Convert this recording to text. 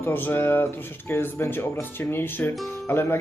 To, że troszeczkę będzie obraz ciemniejszy, ale na